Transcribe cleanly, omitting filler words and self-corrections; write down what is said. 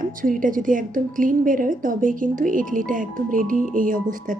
ছুরিটা যদি একদম ক্লিন বেরোয় তবেই কিন্তু ইডলিটা একদম রেডি এই অবস্থা।